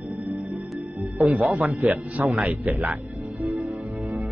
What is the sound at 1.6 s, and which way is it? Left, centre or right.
A man's voice, right.